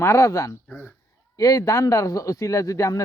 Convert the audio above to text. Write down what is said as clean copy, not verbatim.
মারা যান, এই দানটার উসিলা যদি আপনি।